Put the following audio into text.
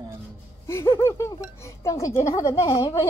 Koj nqhis ces no ntawm nej.